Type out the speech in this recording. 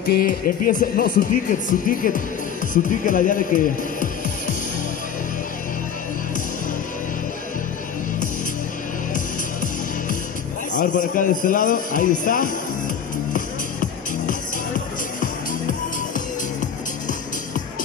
Que empiece, no, su ticket, su ticket, su ticket allá de que. A ver, por acá de este lado, ahí está.